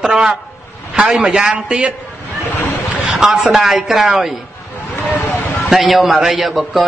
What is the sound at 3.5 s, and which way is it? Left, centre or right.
Speech, centre.